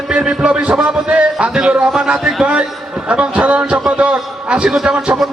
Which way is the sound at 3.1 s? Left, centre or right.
Right.